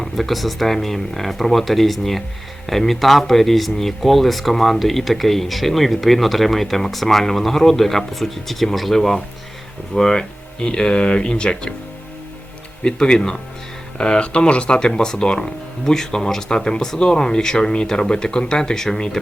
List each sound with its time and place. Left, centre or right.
0.0 s speech: centre
12.8 s speech: centre